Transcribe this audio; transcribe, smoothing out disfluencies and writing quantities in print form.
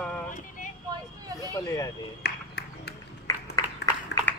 Points to Yogesh.